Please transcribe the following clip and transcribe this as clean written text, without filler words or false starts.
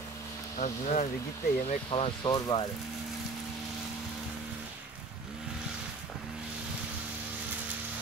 Hadi git de yemek falan sor bari.